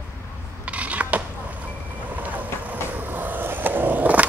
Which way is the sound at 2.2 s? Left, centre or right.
Centre.